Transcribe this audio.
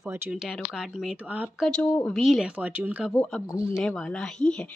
Fortune tarot card में। तो आपका जो व्हील है फॉर्च्यून का वो अब घूमने वाला ही है।